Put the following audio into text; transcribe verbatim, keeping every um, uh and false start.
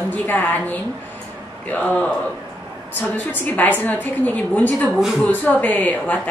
연기가 아닌 어, 저는 솔직히 마이즈너 테크닉이 뭔지도 모르고 수업에 왔다.